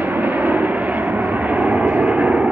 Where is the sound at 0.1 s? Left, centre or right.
Right.